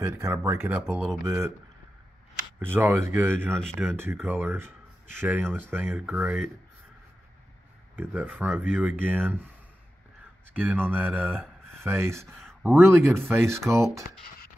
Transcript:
To kind of break it up a little bit, which is always good. You're not just doing two colors. Shading on this thing is great. Get that front view again. Let's get in on that face. Really good face sculpt.